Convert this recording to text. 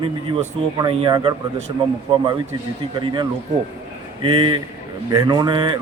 બીજી વસ્તુઓ પણ અહીંયા આગળ પ્રદર્શનમાં મૂકવામાં આવી છે, જેથી કરીને લોકો એ બહેનોને.